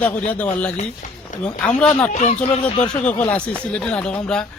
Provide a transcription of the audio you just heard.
করিয়া দেওয়ার লাগি। এবং আমরা নাট্য অঞ্চলের যে দর্শক সকল আছি, সিলেটি নাটক আমরা।